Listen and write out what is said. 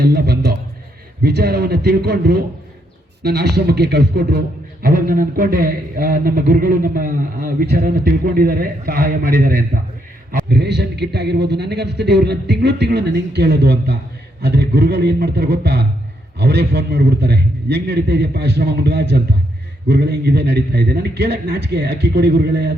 ಎಲ್ಲ ಬಂದೋ ವಿಚಾರವನ್ನು ತಿಳ್ಕೊಂಡ್ರು, ನನ್ನ ಆಶ್ರಮಕ್ಕೆ ಕಳ್ಸ್ಕೊಟ್ರು. ಅವಾಗ ನಾನು ಅನ್ಕೊಂಡೆ, ನಮ್ಮ ಗುರುಗಳು ನಮ್ಮ ವಿಚಾರನ ತಿಳ್ಕೊಂಡಿದ್ದಾರೆ, ಸಹಾಯ ಮಾಡಿದ್ದಾರೆ ಅಂತ. ರೇಷನ್ ಕಿಟ್ ಆಗಿರ್ಬೋದು, ನನಗನ್ಸ್ತದೆ ಇವ್ರನ್ನ ತಿಂಗಳು ತಿಂಗಳು ನನಗೆ ಕೇಳೋದು ಅಂತ. ಆದ್ರೆ ಗುರುಗಳು ಏನ್ ಮಾಡ್ತಾರೆ ಗೊತ್ತಾ? ಅವರೇ ಫೋನ್ ಮಾಡ್ಬಿಡ್ತಾರೆ, ಹೆಂಗ್ ನಡೀತಾ ಇದೆಯಪ್ಪ ಆಶ್ರಮ ಮುನ್ರಾಜ್ ಅಂತ. ಗುರುಗಳೇ, ಹೆಂಗಿದೆ ನಡೀತಾ ಇದೆ. ನನಗೆ ಕೇಳಕ್ ನಾಚಿಕೆ, ಅಕ್ಕಿ ಕೊಡಿ ಗುರುಗಳೇ.